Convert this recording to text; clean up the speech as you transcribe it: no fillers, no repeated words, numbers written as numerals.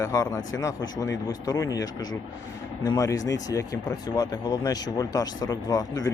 Гарна ціна, хоч вони і двосторонні, я ж кажу, нема різниці, як їм працювати. Головне, що вольтаж 42, ну,